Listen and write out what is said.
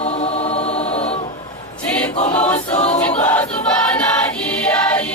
Chikumusu chikatuvana iyayi.